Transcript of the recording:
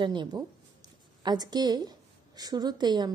নেব। আজকে শুরুতেই আমরা।